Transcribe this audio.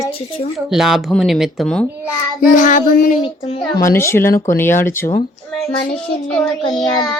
లాభము నిమిత్తము లాభము నిమిత్తము మనుష్యులను కొనియాడుచు మనుషులను కొనియాడు.